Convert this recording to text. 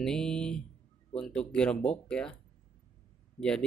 Ini untuk gearbox ya. Jadi